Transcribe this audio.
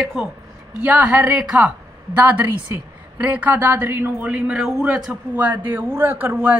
देखो, या है रेखा दादरी से। रेखा दादरी नू बोली, मेरे उरे छपुआ दे, उरे करवा।